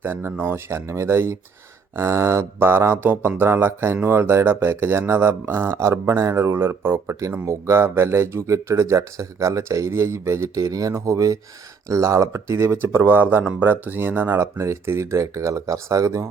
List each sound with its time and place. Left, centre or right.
0.0 s speech: right
7.2 s speech: right
10.6 s speech: right